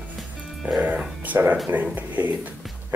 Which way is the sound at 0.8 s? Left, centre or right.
Right.